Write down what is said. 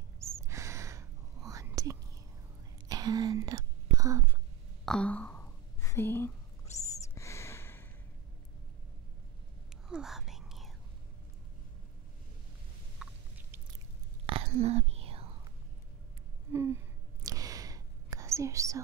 Wanting you, and above all things, loving you. I love you. Because you're so.